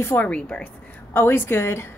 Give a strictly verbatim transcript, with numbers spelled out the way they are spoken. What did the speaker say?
Before rebirth. Always good.